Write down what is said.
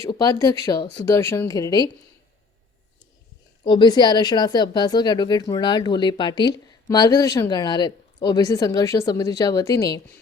उपाध्यक्ष सुदर्शन घेरडे, ओबीसी आरक्षणाचे अभ्यासक ॲडव्होकेट मृणाल ढोले पाटील मार्गदर्शन करणार आहेत. ओबीसी संघर्ष समितीच्या वतीने.